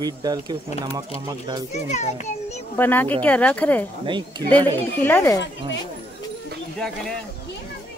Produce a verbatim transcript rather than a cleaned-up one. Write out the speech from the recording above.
Wheat डाल के उसमें नमक वमक डाल के उनका बना के क्या रख रहे? नहीं, खिला रहे। खिला रहे। हाँ।